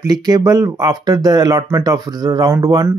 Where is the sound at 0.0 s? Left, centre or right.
Right.